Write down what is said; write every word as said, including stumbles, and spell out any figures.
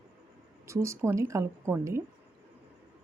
చూసుకొని కలుపుకోండి.